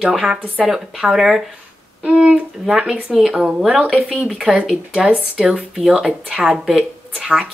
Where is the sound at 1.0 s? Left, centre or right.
Centre.